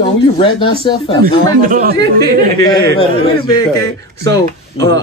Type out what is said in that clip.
You ratting ourselves out. Wait a minute, okay. So,